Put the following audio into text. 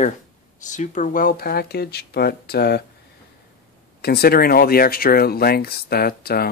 Super well packaged, but considering all the extra lengths that